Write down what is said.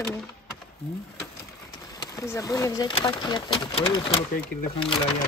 И забыли взять пакеты.